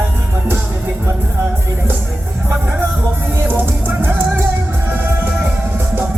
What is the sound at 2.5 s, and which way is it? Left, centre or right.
Music, right.